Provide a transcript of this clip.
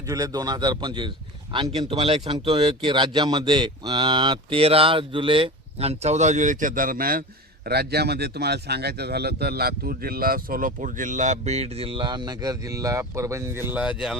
जुलै 2025. आणखीन तुम्हाला एक सांगतो की राज्यामध्ये 13 जुलै आणि 14 जुलैच्या दरम्यान राज्यामध्ये तुम्हाला सांगायचं झालं तर लातूर जिल्हा, सोलापूर जिल्हा, बीड जिल्हा, नगर जिल्हा, परभणी जिल्हा, जालना.